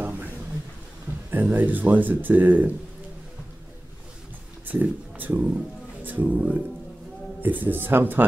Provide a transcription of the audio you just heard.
And I just wanted to if there's some time.